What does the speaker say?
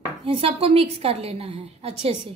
इन सबको मिक्स कर लेना है अच्छे से।